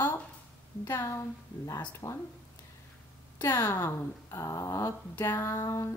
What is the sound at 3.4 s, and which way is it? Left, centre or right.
A woman's voice, left.